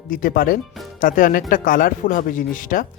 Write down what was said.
দিতে পারেন, তাতে অনেকটা কালারফুল হবে জিনিসটা।